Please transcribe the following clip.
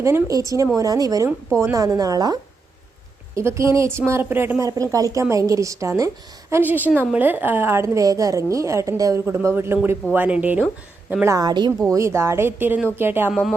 ഇവനും ഏച്ചീന്റെ മോനാണ്, ഇവനും പോന്നാന്ന് നാളെ. ഇവക്കിങ്ങനെ ഏച്ചിമാരപ്പുറം ഏട്ടന്മാരപ്പുറം കളിക്കാൻ ഭയങ്കര ഇഷ്ടമാണ്. അതിനുശേഷം നമ്മൾ ആടുന്ന് വേഗം ഇറങ്ങി ഏട്ടന്റെ ഒരു കുടുംബ വീട്ടിലും കൂടി പോകാനുണ്ടേനു. നമ്മൾ ആടെയും പോയി. ഇതാടെ എത്തിയിരുന്നു നോക്കിയാട്ടെ അമ്മമ്മ.